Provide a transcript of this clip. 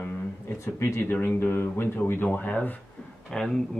It's a pity during the winter we don't have, and.